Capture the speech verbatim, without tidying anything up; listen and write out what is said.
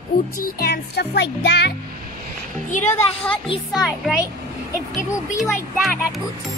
Ooty and stuff like that. You know that hut you saw it, right? It, it will be like that at Ooty.